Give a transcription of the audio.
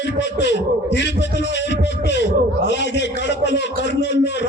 Airport, తిరుపతిలో airport, అలాగే కడపలో, కర్నూలులో.